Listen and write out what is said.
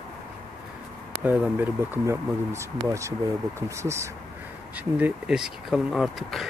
Bayağıdan beri bakım yapmadığımız için bahçe bayağı bakımsız. Şimdi eski kalan artık.